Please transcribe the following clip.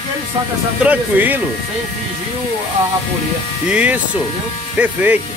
Ele saca essa Tranquilo. Sem infringir a polia. Isso. Entendeu? Perfeito.